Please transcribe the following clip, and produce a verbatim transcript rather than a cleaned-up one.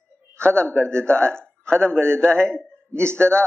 ख़त्म कर देता ख़त्म कर देता है। जिस तरह।